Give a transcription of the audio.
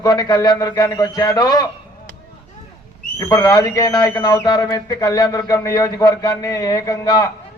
కళ్యాణదుర్గానికి వచ్చాడు. ఇప్పుడు రాజకీయ నాయకుని అవతారం ఎత్తి కళ్యాణదుర్గం నియోజకవర్గాన్ని ఏకంగా